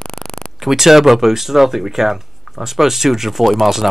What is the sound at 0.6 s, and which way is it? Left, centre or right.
Speech, centre.